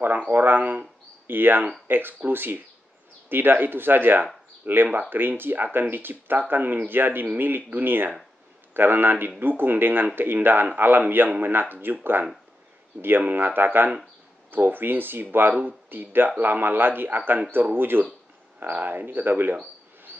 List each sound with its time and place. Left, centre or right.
0.3 s speech: right